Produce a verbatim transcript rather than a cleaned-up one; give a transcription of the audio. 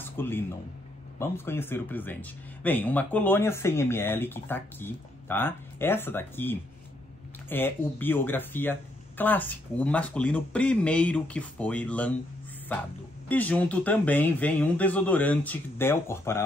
Masculinum. Vamos conhecer o presente. Vem uma colônia cem mililitros que tá aqui, tá? Essa daqui é o Biografia Clássico, o masculino primeiro que foi lançado. E junto também vem um desodorante Del Corporal.